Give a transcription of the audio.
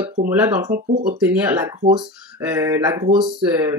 Promo-là, dans le fond, pour obtenir la grosse